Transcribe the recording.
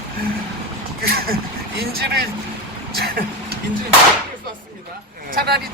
인지를 쐈습니다. 차라리.